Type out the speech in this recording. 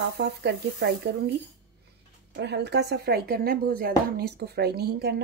Half half करके fry करूँगी और हल्का सा फ्राई करना है, बहुत ज़्यादा हमने इसको फ्राई नहीं करना।